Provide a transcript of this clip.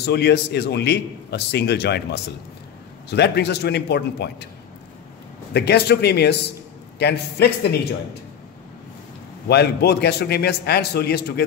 Soleus is only a single joint muscle. So that brings us to an important point. The gastrocnemius can flex the knee joint, while both gastrocnemius and soleus together